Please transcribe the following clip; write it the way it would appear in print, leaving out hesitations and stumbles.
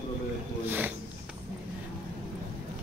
Nomine tuo, Iesus.